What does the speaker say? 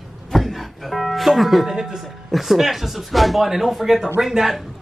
Ring that bell. Don't forget to hit this, smash the subscribe button, and don't forget to ring that.